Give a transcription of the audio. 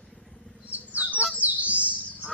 (no speech)